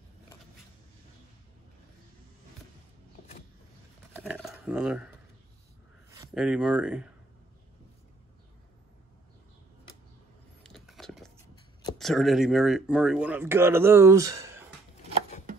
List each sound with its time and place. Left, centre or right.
4.2 s a sound: centre
6.1 s speech: centre
10.6 s vehicle: centre
12.0 s speech: centre